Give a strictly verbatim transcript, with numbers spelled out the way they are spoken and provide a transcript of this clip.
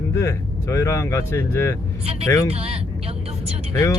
근데 저희랑 같이 이제 배응 영동초등학교. 배응.